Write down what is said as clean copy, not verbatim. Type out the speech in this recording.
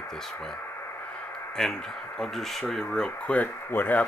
This way. And I'll just show you real quick what happened.